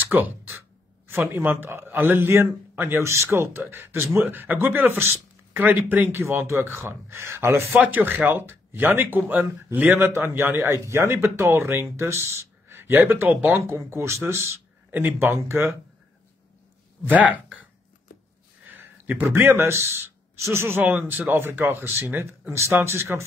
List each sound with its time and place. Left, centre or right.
0.0 s a sound: right
1.0 s a man's voice: right
3.0 s a man's voice: right
4.4 s a man's voice: right
13.6 s a man's voice: right
17.0 s speech: right
18.7 s a sound: right
19.2 s a man's voice: right